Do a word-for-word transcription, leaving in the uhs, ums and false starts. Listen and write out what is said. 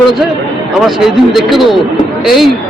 করেছে, আমরা সেই দিন দেখে দেবো এই।